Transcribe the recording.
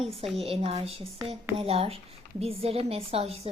Mayıs ayı enerjisi neler? Bizlere mesajları.